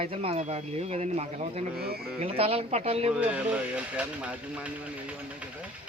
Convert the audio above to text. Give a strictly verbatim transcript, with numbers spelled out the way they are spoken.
అయితే మా లేవు కదండి, మాకు ఎలా అవుతుంది? ఇప్పుడు ఇళ్ళ తాళాలకు పట్టాలు లేవు అప్పుడు. వీళ్ళ పేరు మాజీ మాన్యమని ఏవి ఉన్నాయి కదా.